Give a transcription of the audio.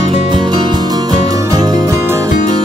(no speech)